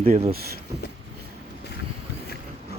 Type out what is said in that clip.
Dedës.